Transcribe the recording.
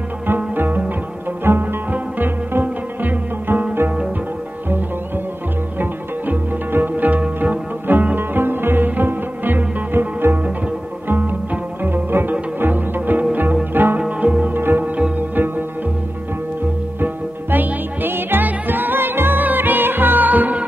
بیت رسول.